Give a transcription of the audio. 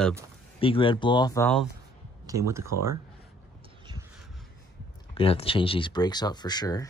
A big red blow-off valve came with the car. Gonna have to change these brakes out for sure.